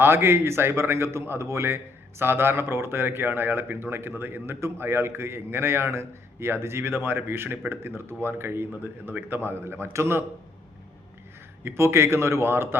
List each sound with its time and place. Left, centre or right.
0.0 s a man's voice: right
11.6 s a man's voice: right